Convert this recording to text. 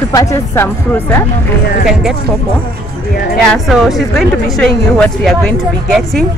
To purchase some fruits, eh? Yeah. You can get pawpaw. Yeah, so she's going to be showing you what we are going to be getting.